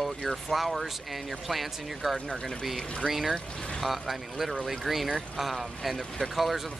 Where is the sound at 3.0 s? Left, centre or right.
Centre.